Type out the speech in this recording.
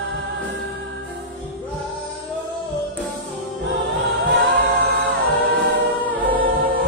We cry, oh Lord.